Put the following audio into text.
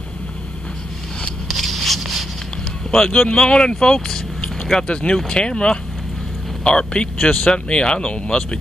Well, good morning, folks. I got this new camera. ArtPeak just sent me, I don't know, must be